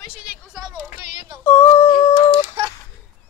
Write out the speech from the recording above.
Ešte niekto za mnou, to je jedno.